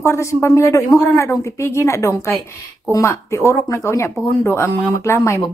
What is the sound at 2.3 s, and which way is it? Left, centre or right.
Speech, left.